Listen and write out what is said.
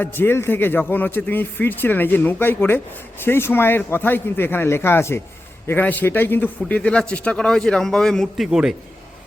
Jail থেকে যখন হচ্ছে তিনি ফিরছিলেন এই যে নৌকায় করে, সেই সময়ের কথাই কিন্তু এখানে লেখা আছে। এখানে সেটাই কিন্তু ফুটিয়ে তোলার চেষ্টা করা হয়েছে এরকমভাবে মূর্তি গড়ে।